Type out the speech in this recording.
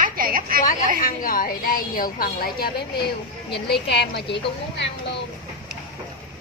Trời gấp ăn. Quá gấp ăn rồi, thì đây nhường phần lại cho bé Miu. Nhìn ly kem mà chị cũng muốn ăn luôn.